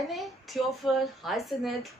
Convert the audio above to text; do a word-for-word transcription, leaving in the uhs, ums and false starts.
Theophil, hyacinth.